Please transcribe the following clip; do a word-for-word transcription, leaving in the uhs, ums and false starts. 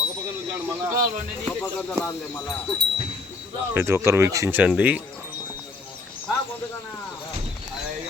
ప్రతి ఒక్కరు వీక్షించండి.